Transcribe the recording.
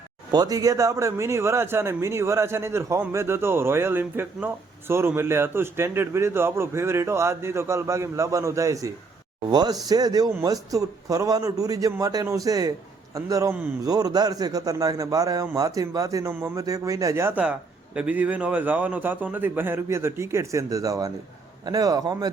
પહોંચી ગયા હતા આપણે મિની વરાછા અને મિની વરાછાની અંદર હોમ મેદ હતો રોયલ ઇમ્પેક્ટનો શોરૂમ, એટલે હતું સ્ટેન્ડર્ડ પેલી તો આપણું ફેવરેટ. આજ નહીં તો કાલ બાકી લાવવાનું થાય છે. વસ છે દેવું મસ્ત ફરવાનું ટુરિઝમ માટેનું છે. અંદર આમ જોરદાર છે, ખતરનાક ને બારે આમ હાથી બાથી આમ. અમે તો એક મહિના જ્યાં હતા, એટલે બીજી મહિનો હવે જવાનો થતો નથી. 2 રૂપિયા તો ટિકિટ છે અંદર જવાની અને હોમે.